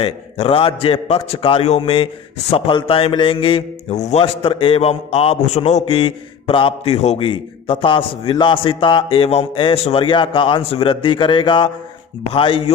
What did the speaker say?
राज्य पक्ष कार्यों में सफलताएं मिलेंगी। वस्त्र एवं आभूषणों की प्राप्ति होगी तथा विलासिता एवं ऐश्वर्या का अंश वृद्धि करेगा। भाइयों।